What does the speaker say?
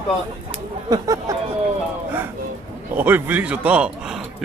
어이, 분위기 좋다.